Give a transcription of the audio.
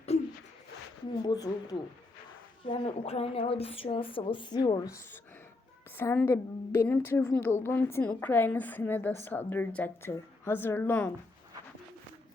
Bozuldu. Yani Ukrayna'yla biz şu an savaşıyoruz. Sen de benim tarafımda olduğun için Ukrayna sana da saldıracaktır. Hazırlan.